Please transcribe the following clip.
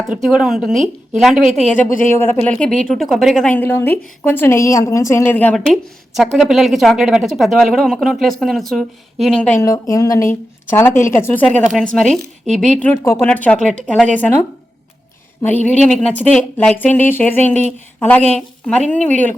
తృప్తి కూడా ఉంటుంది. ఇలాంటివి అయితే ఏ జబ్బు చేయవు కదా పిల్లలకి. బీట్రూట్, కొబ్బరి కదా ఇందులో ఉంది, కొంచెం నెయ్యి, అంతకుమించి ఏం లేదు కాబట్టి చక్కగా పిల్లలకి చాక్లెట్ పెట్టచ్చు. పెద్దవాళ్ళు కూడా ముక్క నోట్లు వేసుకుని తినొచ్చు ఈవినింగ్ టైంలో. ఏముందండి, చాలా తేలిక. చూశారు కదా ఫ్రెండ్స్, మరి ఈ beetroot coconut chocolate ఎలా చేశానో. మరి ఈ వీడియో మీకు నచ్చితే లైక్ చేయండి, షేర్ చేయండి. అలాగే మరిన్ని వీడియోలు.